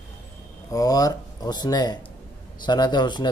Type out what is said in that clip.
और हुस्न सनद हुस्न।